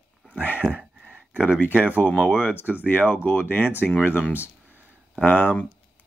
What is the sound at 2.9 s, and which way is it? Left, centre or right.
Speech, left.